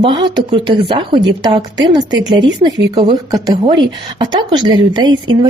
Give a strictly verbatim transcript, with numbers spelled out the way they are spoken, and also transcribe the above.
Багато крутих заходів та активностей для різних вікових категорій, а також для людей з інвалідністю.